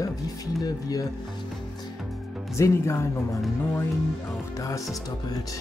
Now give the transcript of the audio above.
Wie viele wir... Senegal Nummer 9, auch das ist doppelt.